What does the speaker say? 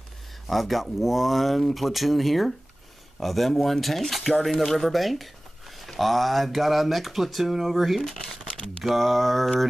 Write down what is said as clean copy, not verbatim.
I've got one platoon here of M1 tanks guarding the riverbank. I've got a mech platoon over here guarding.